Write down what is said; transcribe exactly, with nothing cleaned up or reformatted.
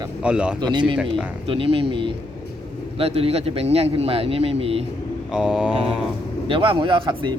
อ๋อเหรอ ตัวนี้ไม่มี ขับสี่แตกต่าง ตัวนี้ไม่มี แล้วตัวนี้ก็จะเป็นแง่งขึ้นมาอันนี้ไม่มี อ๋อ เดี๋ยวว่าผมจะเอาขับสี่